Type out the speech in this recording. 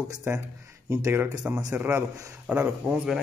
Que está integral, que está más cerrado. Ahora lo que podemos ver.